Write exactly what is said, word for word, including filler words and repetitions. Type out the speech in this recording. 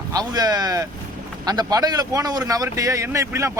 அவங்க அந்த படகுல போன ஒரு நபர்கிட்டயே என்ன இப்படிலாம்.